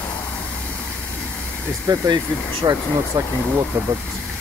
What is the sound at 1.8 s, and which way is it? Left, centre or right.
Speech, right.